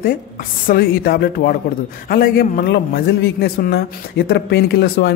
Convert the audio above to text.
అస్సలు ఈ టాబ్లెట్ వాడకూడదు. అలాగే మనలో మజిల్ వీక్నెస్ ఉన్న ఇతర పెయిన్ కిల్లర్స్.